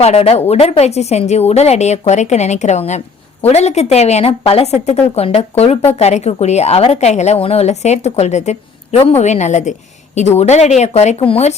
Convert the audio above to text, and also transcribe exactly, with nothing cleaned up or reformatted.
கட்டுப்பாடோட உடற்பயிற்சி செஞ்சு உடல் எடையை குறைக்க நினைக்கிறவங்க உடலுக்கு தேவையான பல சத்துக்கள் கொண்ட கொழுப்பை கரைக்கக்கூடிய அவரைக்காய்களை உணவுல சேர்த்து கொள்றது ரொம்பவே நல்லது. இது உடல் எடையை குறைக்கும் முயற்சி.